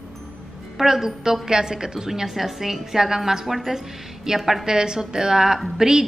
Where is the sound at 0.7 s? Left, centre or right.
Centre.